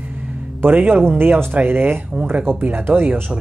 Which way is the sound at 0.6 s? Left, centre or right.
Right.